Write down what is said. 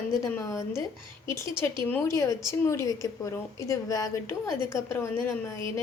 வந்து நம்ம வந்து இட்லி சட்டி மூடியை வச்சு மூடி வைக்க போகிறோம். இது வேகட்டும். அதுக்கப்புறம் வந்து நம்ம என்ன.